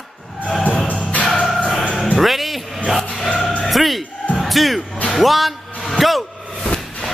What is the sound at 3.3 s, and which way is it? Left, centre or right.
Music, left.